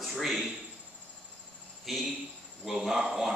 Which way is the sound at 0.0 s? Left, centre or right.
Centre.